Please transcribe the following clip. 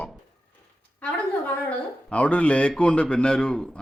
അവിടെ എന്തോ കാണാനുള്ളത്? അവിടെ ഒരു ലേക്കും ഉണ്ട്, പിന്നെ ഒരു